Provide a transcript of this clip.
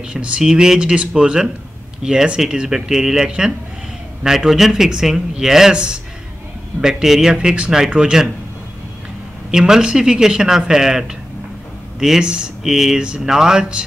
Action. Sewage disposal, yes, it is bacterial action. Nitrogen fixing, yes, bacteria fix nitrogen. Emulsification of fat, this is not